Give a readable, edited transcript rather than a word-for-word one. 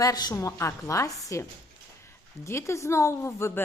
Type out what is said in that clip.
Першому А класі діти знову вибирають.